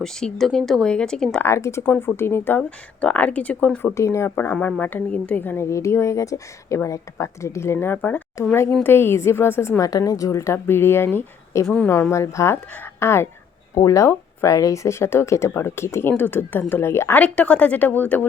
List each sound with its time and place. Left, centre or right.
0.0 s speech: centre
1.5 s speech: left
1.8 s speech: left
2.6 s speech: centre
3.9 s speech: left
4.6 s speech: left
5.6 s speech: left
9.8 s speech: left
12.1 s speech: left
13.8 s speech: left
17.2 s speech: centre